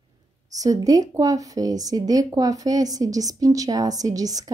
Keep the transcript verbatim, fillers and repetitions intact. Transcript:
Se décoiffer, se décoiffer é se despentear, se descabelar.